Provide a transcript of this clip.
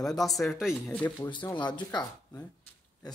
Ela dá certo aí. Aí depois tem o lado de cá, né?